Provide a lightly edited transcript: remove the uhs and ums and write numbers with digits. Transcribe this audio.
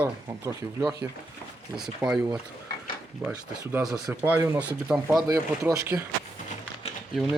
Вон трохи в льохи засипаю, от. Бачите, сюди засипаю, воно собі там падає потрошки. І вони.